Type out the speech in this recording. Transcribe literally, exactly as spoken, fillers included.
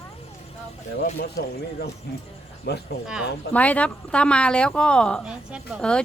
แต่ว่ามาส่งนี่ต้อง มาส่งพร้อม ไม่ถ้าถ้ามาแล้วก็ แชทบอก เออ